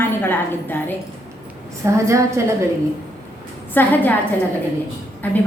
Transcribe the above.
ಅಭಿಮಾನಿಗಳಾಗಿದ್ದಾರೆ. ಸಹಜಾಚಲಗಳಿಗೆ. ಸಹಜಾಚಲಗಳಿಗೆ.